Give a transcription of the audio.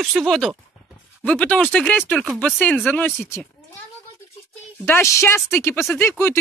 Всю воду. Вы потому что грязь только в бассейн заносите. Да сейчас-таки, посмотри, какую ты.